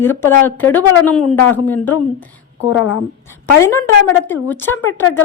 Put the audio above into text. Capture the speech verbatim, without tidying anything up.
இருப்பதால் கெடுபலனும் உண்டாகும் என்றும் கூறலாம். பதினொன்றாம் இடத்தில் உச்சம் பெற்ற.